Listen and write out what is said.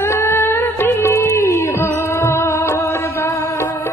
Bihor.